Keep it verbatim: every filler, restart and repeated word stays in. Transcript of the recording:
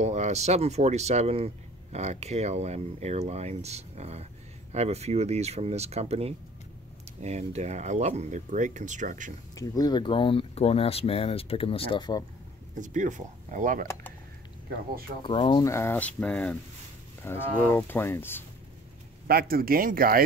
Uh, seven forty-seven uh, K L M Airlines. Uh, I have a few of these from this company, and uh, I love them. They're great construction. Can you believe a grown, grown-ass man is picking this Yeah. stuff up? It's beautiful. I love it. Got a whole shelf. Grown-ass man has uh, little planes. Back to the game, guys.